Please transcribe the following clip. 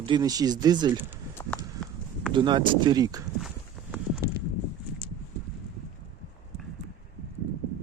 1,6 дизель, 11 рік.